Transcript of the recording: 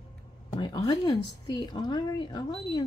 My audience, the audience.